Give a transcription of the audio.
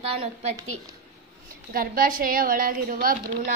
ಸಂತಾನೋತ್ಪತ್ತಿ. ಗರ್ಭಾಶಯ ಒಳಗಿರುವ ಭ್ರೂಣ.